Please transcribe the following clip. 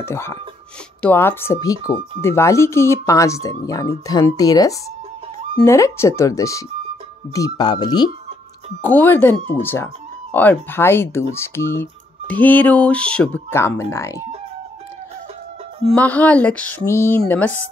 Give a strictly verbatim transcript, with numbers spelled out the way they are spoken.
त्योहार। तो आप सभी को दिवाली के ये पांच दिन यानी धनतेरस, नरक चतुर्दशी, दीपावली, गोवर्धन पूजा और भाई दूज की ढेरों शुभकामनाएं। महालक्ष्मी नमस्ते।